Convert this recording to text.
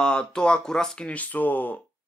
Тоа ако раскинеш со